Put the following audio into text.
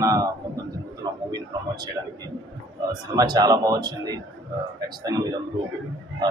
మొత్తం తిరుగుతున్న మూవీని ప్రమోట్ చేయడానికి. సినిమా చాలా బాగా వచ్చింది. ఖచ్చితంగా మీరందరూ.